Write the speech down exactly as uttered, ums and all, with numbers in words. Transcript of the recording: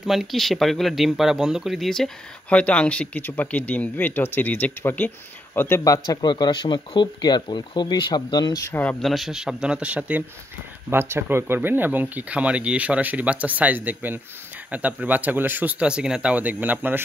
মানে কি, সে পাখিগুলো ডিম পাড়া বন্ধ করে দিয়েছে, হয়তো আংশিক কিছু পাখি ডিম দিবে, এটা হচ্ছে রিজেক্ট পাখি। অতএব বাচ্চা ক্রয় করার সময় খুব কেয়ারফুল, খুবই সাবধান সাবধান সাবধানতার সাথে বাচ্চা ক্রয় করবেন এবং কি খামারে গিয়ে সরাসরি বাচ্চার সাইজ দেখবেন, তারপরে বাচ্চাগুলো সুস্থ আছে কিনা তাও দেখবেন। আপনারা।